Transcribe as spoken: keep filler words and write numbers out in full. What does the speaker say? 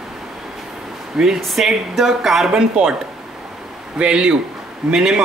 We'll set the carbon pot value minimum.